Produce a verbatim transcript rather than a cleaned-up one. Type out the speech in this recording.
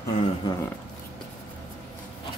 うんうん。